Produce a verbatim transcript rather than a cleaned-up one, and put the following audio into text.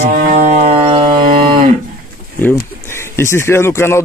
Viu? E se inscreva no canal.